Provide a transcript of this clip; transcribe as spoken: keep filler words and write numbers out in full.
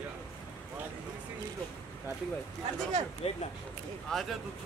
कार्तिक भाई, वेट ना। आजा तू।